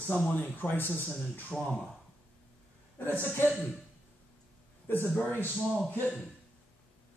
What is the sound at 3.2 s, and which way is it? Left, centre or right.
Speech, left.